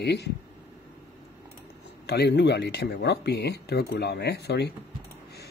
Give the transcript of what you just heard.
ဒါလေးကိုနှုရလေးထည့်မယ်ပေါ့နော်။ပြီးရင်ဒီဘက်ကိုလာမယ် sorry။